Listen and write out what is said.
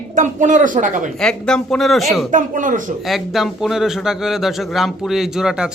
একদম 1500 টাকা ভাই। একদম 1500। একদম 1500। একদম 1500 টাকা হলে দর্শক রামপুরে এই জোড়াটা।